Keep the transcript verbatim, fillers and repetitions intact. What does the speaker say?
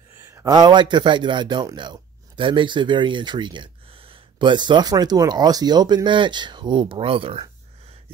I like the fact that I don't know. That makes it very intriguing. But suffering through an Aussie Open match? Oh, brother.